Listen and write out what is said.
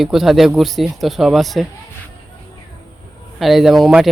কোথা দিয়ে ঘুরছি তো সব আছে। আর এই যে আমাকে মাটি।